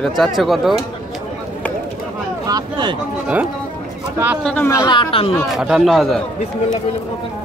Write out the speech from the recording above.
এটা চাচ্ছে কত? হ্যাঁ, 58,000।